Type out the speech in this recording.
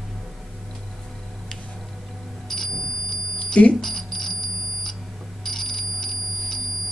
Y.